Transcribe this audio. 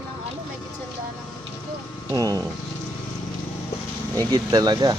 Ng ano, may 100 ng kilo. Higit talaga.